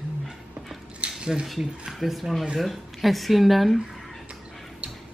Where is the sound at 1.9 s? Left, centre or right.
Centre.